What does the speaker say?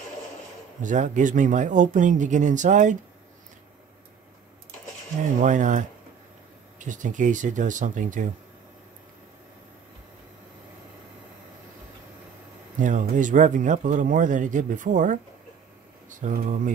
That gives me my opening to get inside. And why not? Just in case it does something too. Now, it is revving up a little more than it did before. So let me